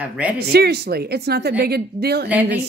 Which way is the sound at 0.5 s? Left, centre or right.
Right.